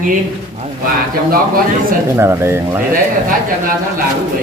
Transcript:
Nghiêm và trong đó có vệ sinh. Cái này là đèn lá. Thì đấy thế cho nên đó là quý vị.